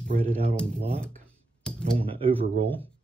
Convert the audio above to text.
Spread it out on the block. Don't want to overroll.